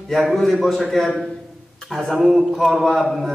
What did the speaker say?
یک روزی باشه که از امو کار و.